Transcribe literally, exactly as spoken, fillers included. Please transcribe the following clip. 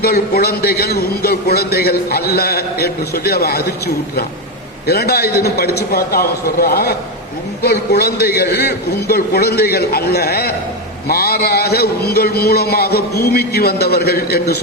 உங்கள் குழந்தைகள் உங்கள் குழந்தைகள் அல்ல என்று சொல்லி அவன் அதிர்ச்சி ஊட்டுறான். இரண்டா இதுன்னு படிச்சு பார்த்தா அவன் சொல்றான், உங்கள் குழந்தைகள் உங்கள் குழந்தைகள் அல்ல, மாறாக உங்கள் மூலமாக பூமிக்கு வந்தவர்கள் என்று.